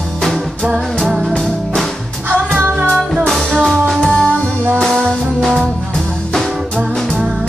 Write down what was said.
La la. Oh no no no no, la la la la la la la.